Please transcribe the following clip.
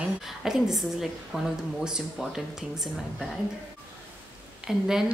I think this is like one of the most important things in my bag. And then